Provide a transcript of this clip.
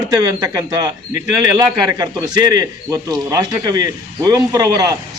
ಮಾಡ್ತೇವೆ ಅಂತಕ್ಕಂಥ ನಿಟ್ಟಿನಲ್ಲಿ ಎಲ್ಲ ಕಾರ್ಯಕರ್ತರು ಸೇರಿ ಇವತ್ತು ರಾಷ್ಟ್ರಕವಿ ಕುವೆಂಪುರವರ.